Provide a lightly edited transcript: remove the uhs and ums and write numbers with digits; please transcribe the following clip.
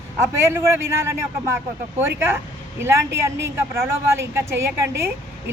ఆ పేర్లు కూడా వినాలని మాకు ఒక కోరిక. ఇలాంటివన్నీ ఇంకా ప్రలోభాలు ఇంకా చెయ్యకండి.